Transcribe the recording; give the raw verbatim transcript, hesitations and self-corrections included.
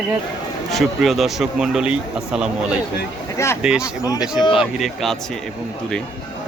সুপ্রিয় দর্শক মণ্ডলী, আসসালামু আলাইকুম। দেশ এবং দেশের বাহিরে, কাছে এবং দূরে।